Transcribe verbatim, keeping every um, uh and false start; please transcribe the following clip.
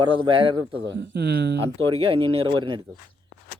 ಬರೋದು ಬೇರೆ ಇರ್ತದೆ. ಹ್ಞೂ. ಅಂಥವ್ರಿಗೆ ಹನಿ ನೀರಾವರಿ ನಡೀತದೆ.